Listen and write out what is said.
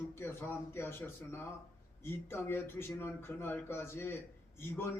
주께서 함께 하셨으나 이 땅에 두시는 그날까지 이건.